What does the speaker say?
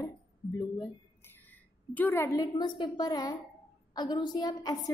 Blue है। जो red litmus paper है, अगर उसे आप एसिड